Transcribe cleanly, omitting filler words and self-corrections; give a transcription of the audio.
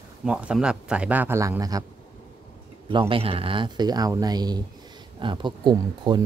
เหมาะสำหรับสายบ้าพลังนะครับ ลองไปหาซื้อเอาใน พวกกลุ่มคน